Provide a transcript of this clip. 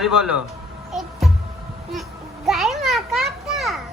বলো। গায়ে মাখাটা।